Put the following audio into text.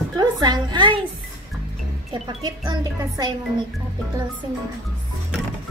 Close ang eyes. Kay pakit-on di ka sa imong makeup, i-close imong eyes.